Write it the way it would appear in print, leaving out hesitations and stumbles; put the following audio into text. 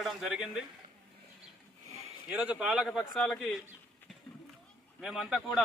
జరిగింది. ఈరోజు పాలక పక్షాలకి మేమంతా కూడా.